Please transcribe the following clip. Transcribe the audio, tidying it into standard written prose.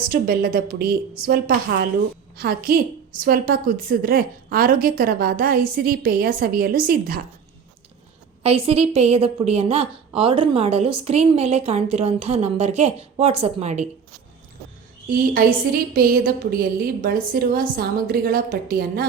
ಅಷ್ಟು ಬೆಲ್ಲದ ಪುಡಿ, ಸ್ವಲ್ಪ ಹಾಲು ಹಾಕಿ ಸ್ವಲ್ಪ ಕುದಿಸಿದ್ರೆ ಆರೋಗ್ಯಕರವಾದ ಐಸಿರಿ ಪೇಯ ಸವಿಯಲು ಸಿದ್ಧ. ಐಸಿರಿ ಪೇಯದ ಪುಡಿಯನ್ನು ಆರ್ಡರ್ ಮಾಡಲು ಸ್ಕ್ರೀನ್ ಮೇಲೆ ಕಾಣ್ತಿರುವಂಥ ನಂಬರ್ಗೆ ವಾಟ್ಸಪ್ ಮಾಡಿ. ಈ ಐಸಿರಿ ಪೇಯದ ಪುಡಿಯಲ್ಲಿ ಬಳಸಿರುವ ಸಾಮಗ್ರಿಗಳ ಪಟ್ಟಿಯನ್ನು.